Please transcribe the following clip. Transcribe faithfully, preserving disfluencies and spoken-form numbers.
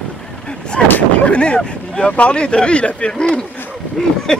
Il connaît, il lui a parlé, t'as vu, il a fait.